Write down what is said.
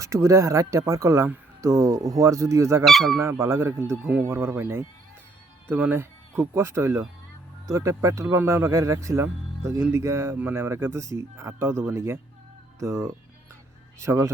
কষ্ট করে রাতটা পার করলাম। তো হওয়ার যদিও জায়গা আসাল না, ভালো করে কিন্তু ঘুমো পারবার পাই নাই। তো মানে খুব কষ্ট হইলো। তো একটা পেট্রোল পাম্পে আমরা গাড়ি রাখছিলাম। তো এদিকে মানে আমরা গেতেছি আটটাও দেবো নাকি। তো সকাল।